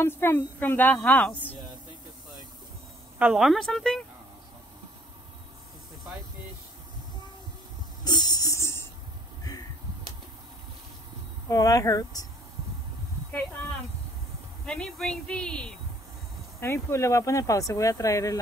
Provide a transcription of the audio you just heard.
Comes from that house. Yeah, I think it's like alarm or something? I don't know, something. It's the five fish. Oh, that hurt. Okay, let me bring the... Let me put, le voy a poner pausa. Voy a traer el